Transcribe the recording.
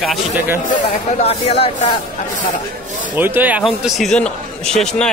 80 টাকা। ওই তো এখন তো সিজন শেষ না।